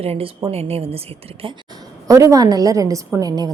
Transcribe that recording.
2 spoon எண்ணெய் வந்து சேர்த்துருக்கேன். ஒரு வானலில் 2 ஸ்பூன் எண்ணெய்.